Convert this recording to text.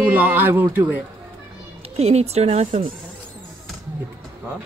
Lot, I will do it. I think you need to do an elephant. Huh?